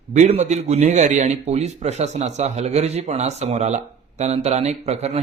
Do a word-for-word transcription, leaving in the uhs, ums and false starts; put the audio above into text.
बीडमधील गुन्हेगारी आणि पोलीस प्रशासनाचा हलगर्जीपणा समोर आला. त्यानंतर अनेक प्रकरणं.